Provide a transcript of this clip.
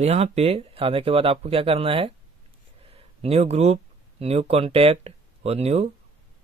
यहाँ पे आने के बाद आपको क्या करना है, new group, new contact और न्यू।